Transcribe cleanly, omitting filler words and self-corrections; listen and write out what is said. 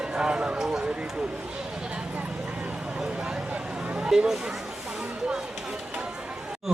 Very good.